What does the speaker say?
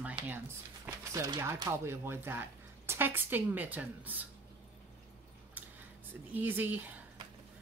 My hands. So yeah, I probably avoid that. Texting mittens. It's an easy.